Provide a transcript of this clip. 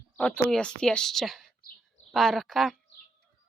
O, tu jest jeszcze parka.